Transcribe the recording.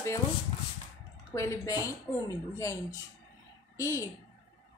Cabelo com ele bem úmido, gente. E